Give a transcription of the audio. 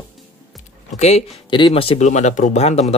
Oke, jadi masih belum ada perubahan teman-teman.